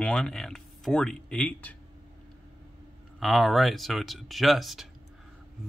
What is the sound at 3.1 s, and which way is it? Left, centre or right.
A man's voice, centre.